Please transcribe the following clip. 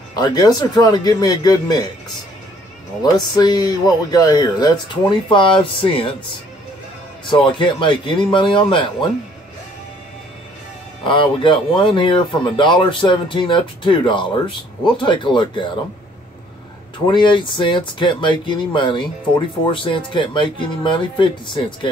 I guess they're trying to give me a good mix. Well, let's see what we got here. That's 25 cents. So I can't make any money on that one. We got one here from $1.17 up to $2. We'll take a look at them. 28 cents, can't make any money. 44 cents, can't make any money. 50 cents, can't